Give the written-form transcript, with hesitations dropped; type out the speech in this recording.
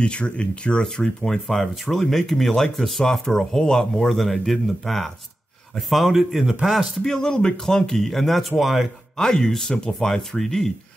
Feature in Cura 3.5. It's really making me like this software a whole lot more than I did in the past. I found it in the past to be a little bit clunky, and that's why I use Simplify3D.